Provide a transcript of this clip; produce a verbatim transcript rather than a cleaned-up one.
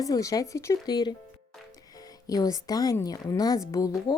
Залишається чотири. І останнє у нас було.